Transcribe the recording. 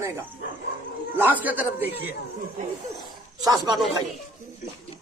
लाश के तरफ देखिए सास बानो भाई।